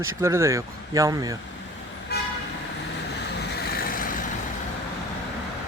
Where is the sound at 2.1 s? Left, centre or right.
Left.